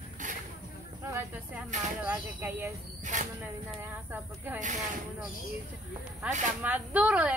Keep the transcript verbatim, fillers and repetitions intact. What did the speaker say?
Roberto, sea malo, va que caí cuando me vino a dejar solo porque venían unos bichos hasta más duro de